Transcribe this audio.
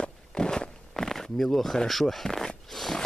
Мело хорошо.